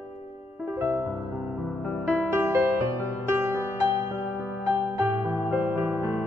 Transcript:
(no speech)